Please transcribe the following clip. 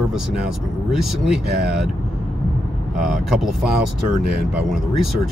Service announcement. We recently had a couple of files turned in by one of the research